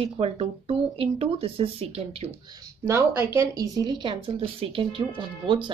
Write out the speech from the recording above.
Equal to 2 into this is secant u. Now I can easily cancel the secant u on both sides.